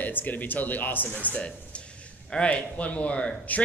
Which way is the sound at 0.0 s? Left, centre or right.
Left.